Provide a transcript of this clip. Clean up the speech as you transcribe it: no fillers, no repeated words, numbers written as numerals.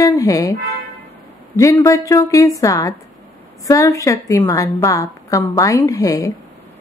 है, जिन बच्चों के साथ सर्वशक्तिमान बाप कंबाइंड है।